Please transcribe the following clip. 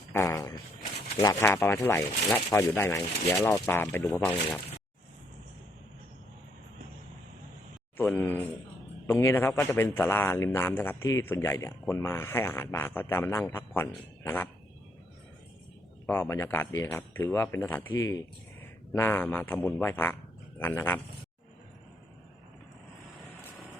ราคาประมาณเท่าไหร่ และพออยู่ได้ไหมเดี๋ยวเราตามไปดูพร้อมๆกันครับ ส่วน ตรงนี้นะครับก็จะเป็นศาลาริมน้ำนะครับ ที่ส่วนใหญ่เนี่ยคนมาให้อาหารปลาก็จะมานั่งพักผ่อนนะครับ ก็บรรยากาศดีครับ ถือว่าเป็นสถานที่ น่ามาทำบุญไหว้พระกันนะครับ